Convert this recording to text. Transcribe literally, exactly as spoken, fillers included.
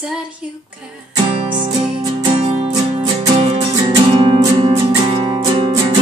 That you can see.